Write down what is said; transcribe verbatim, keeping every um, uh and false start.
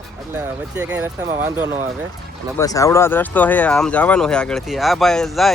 એટલે વચ્ચે કઈ રસ્તામાં વાંધો ન આવે. અને બસ આવડો આ રસ્તો છે, આમ જવાનું છે આગળથી. આ ભાઈ જાય.